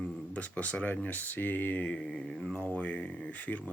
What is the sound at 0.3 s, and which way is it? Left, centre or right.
Speech, left.